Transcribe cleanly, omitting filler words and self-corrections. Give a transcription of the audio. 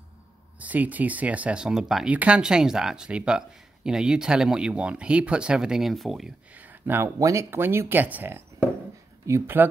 CTCSS on the back. You can change that actually, but you know, you tell him what you want. He puts everything in for you. Now, when you get it, you plug